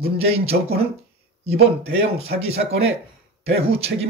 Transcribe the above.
문재인 정권은 이번 대형 사기 사건의 배후 책임.